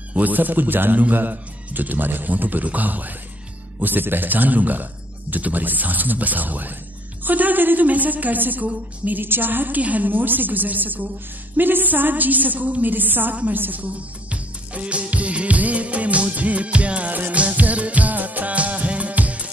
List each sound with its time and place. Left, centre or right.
0.1 s speech: right
3.8 s speech: right
9.2 s a woman's voice: right
9.8 s a woman's voice: right
10.0 s speech: right
13.8 s music: right
17.1 s music: right